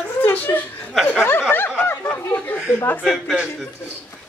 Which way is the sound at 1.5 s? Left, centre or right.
Left.